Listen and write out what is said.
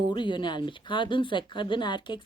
Doğru yönelmiş. Kadınsa kadın, erkek.